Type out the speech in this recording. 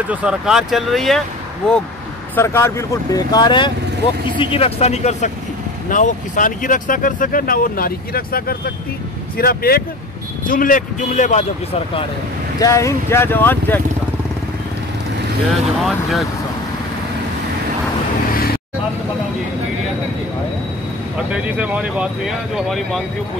जो सरकार चल रही है वो सरकार बिल्कुल बेकार है, वो किसी की रक्षा नहीं कर सकती, ना वो किसान की रक्षा कर सके, ना वो नारी की रक्षा कर सकती। सिर्फ एक जुमलेबाजों की सरकार है। जय हिंद, जय जवान, जय किसान। जय जवान जय किसान। और तेजी से हमारी बात हुई है, जो हमारी मांग थी वो।